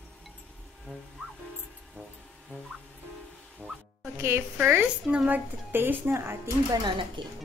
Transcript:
Okay, first na mag-taste ng ating banana cake.